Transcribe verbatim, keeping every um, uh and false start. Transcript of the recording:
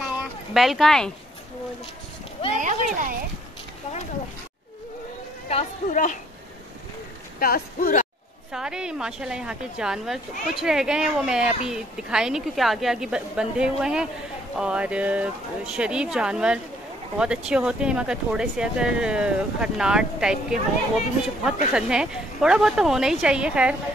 बैल कहाँ है? नया बैल है। टास्क पूरा टास्क पूरा। सारे माशाल्लाह यहाँ के जानवर तो कुछ रह गए हैं, वो मैं अभी दिखाई नहीं क्योंकि आगे आगे बंधे हुए हैं। और शरीफ जानवर बहुत अच्छे होते हैं, मगर थोड़े से अगर खरनाट टाइप के हों वो भी मुझे बहुत पसंद हैं। थोड़ा बहुत तो होना ही चाहिए खैर।